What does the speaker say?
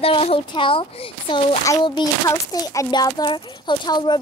Hotel, so I will be posting another hotel room.